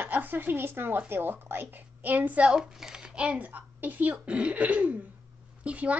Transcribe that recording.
Especially based on what they look like. And if you want.